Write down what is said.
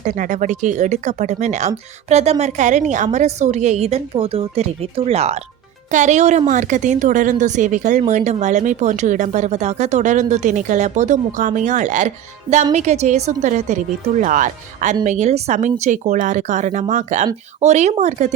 நடவடிக்கை எடுக்கப்படும் என பிரதமர் ஹரிணி அமரசூரிய இதன்போது தெரிவித்துள்ளார். கரையோர மார்க்கத்தின் தொடருந்து சேவைகள் மீண்டும் வழமை போன்று இடம்பெறுவதாக தொடருந்து திணைக்கள பொது முகாமையாளர் தம்மிக ஜெயசுந்தர தெரிவித்துள்ளார். அண்மையில் சமிஞ்சை கோளாறு காரணமாக ஒரே மார்க்கத்தில்